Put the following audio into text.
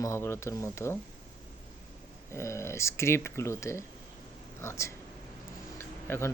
মহাভারতের মতো স্ক্রিপ্টগুলোতে আছে। এখন।